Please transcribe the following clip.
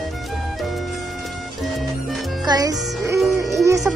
Guys ये सब।